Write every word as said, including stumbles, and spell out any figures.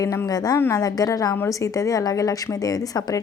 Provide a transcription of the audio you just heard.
కదా, నా దగ్గర రాముడు సీతది అలాగే లక్ష్మీదేవిది సపరేట్.